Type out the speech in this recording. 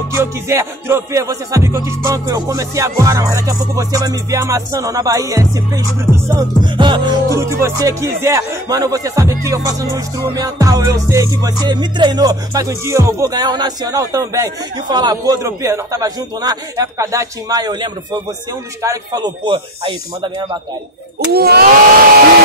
O que eu quiser, Dropê, você sabe que eu te espanco. Eu comecei agora, mas daqui a pouco você vai me ver amassando na Bahia, SP Espírito Santo. Tudo que você quiser, mano, você sabe que eu faço no instrumental. Eu sei que você me treinou, mas um dia eu vou ganhar o Nacional também. E falar, pô, Dropê, nós tava junto na época da Tim Maia, eu lembro, foi você um dos caras que falou, pô, aí, tu manda bem na batalha. Uou!